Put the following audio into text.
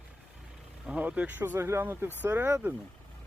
А от якщо заглянути всередину,